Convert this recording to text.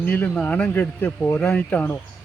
മുന്നിൽ നാണം കെടുത്തിയ പോരായിട്ടാണോ?